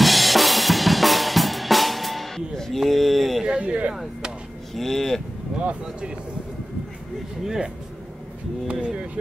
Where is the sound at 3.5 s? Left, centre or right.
Right.